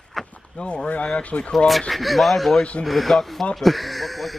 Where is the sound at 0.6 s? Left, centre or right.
Left.